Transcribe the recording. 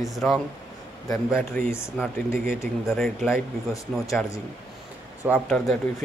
Is wrong, then battery is not indicating the red light because no charging. So after that we